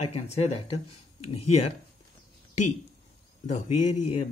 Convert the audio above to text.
I can say that here T, the variable.